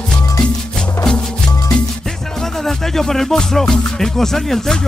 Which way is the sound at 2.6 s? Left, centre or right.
Centre.